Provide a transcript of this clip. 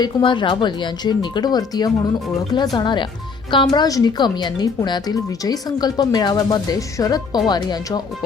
जयकुमार रावल यांचे निकटवर्तीय म्हणून ओळखल्या जाणाऱ्या कामराज निकम यांनी पुण्यातील विजयी संकल्प मेळाव्यामध्ये शरद पवार यांच्या.